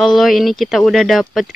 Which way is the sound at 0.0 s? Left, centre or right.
Centre.